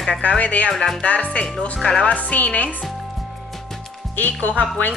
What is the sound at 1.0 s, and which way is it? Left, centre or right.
A woman's voice, left.